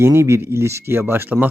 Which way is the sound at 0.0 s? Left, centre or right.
Right.